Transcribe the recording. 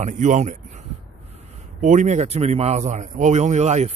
On it, you own it. Well, what do you mean I got too many miles on it? Well, we only allow you